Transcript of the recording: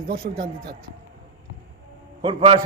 দর্শক জানতে চাচ্ছে। ফুরফুরা।